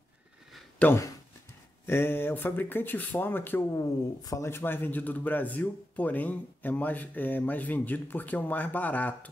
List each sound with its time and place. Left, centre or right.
0.8 s speech: centre
1.9 s speech: left
3.7 s speech: left
4.5 s speech: left